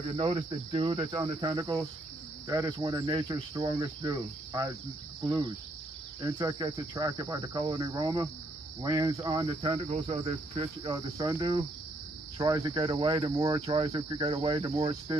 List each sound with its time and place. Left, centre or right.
0.2 s cricket: centre